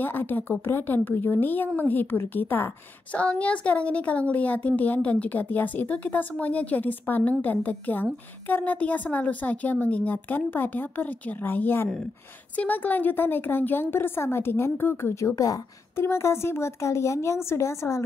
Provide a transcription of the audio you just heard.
Ada Kobra dan Bu Yuni yang menghibur kita. Soalnya sekarang ini kalau ngeliatin Dian dan juga Tias itu kita semuanya jadi sepaneng dan tegang karena Tias selalu saja mengingatkan pada perceraian. Simak kelanjutan Naik Ranjang bersama dengan Gugu Coba. Terima kasih buat kalian yang sudah selalu